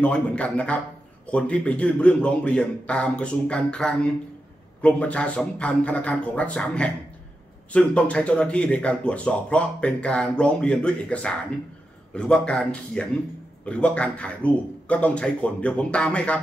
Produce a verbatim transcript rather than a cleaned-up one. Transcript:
น้อยเหมือนกันนะครับคนที่ไปยื่นเรื่องร้องเรียนตามกระทรวงการคลัง กรมประชาสัมพันธ์ธนาคารของรัฐสามแห่ง ซึ่งต้องใช้เจ้าหน้าที่ในการตรวจสอบเพราะเป็นการร้องเรียนด้วยเอกสาร หรือว่าการเขียนหรือว่าการถ่ายรูปก็ต้องใช้คนเดี๋ยวผมตามให้ครับ